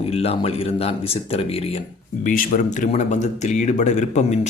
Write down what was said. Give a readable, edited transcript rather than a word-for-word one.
இல்லாமல் இருந்தான் விசித்திரவீரியன். பீஷ்மரும் திருமண பந்தத்தில் ஈடுபட விருப்பமின்றி